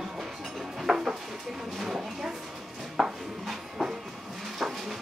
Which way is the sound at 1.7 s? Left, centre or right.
Centre.